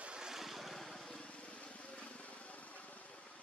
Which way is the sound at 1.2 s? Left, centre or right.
Left.